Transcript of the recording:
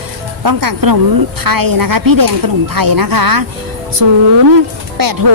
ต้องการขนมไทยนะคะ พี่แดงขนมไทยนะคะ 086